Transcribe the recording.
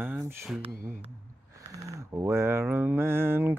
I'm sure, where a man.